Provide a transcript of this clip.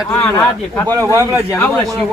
હા, ના દેખાતું ઉભા રહો, ઉભા રહો, પેલા જેનુભા બોલો.